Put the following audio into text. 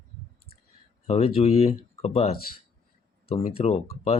હવે જોઈએ કપાસ. તો મિત્રો, કપાસ.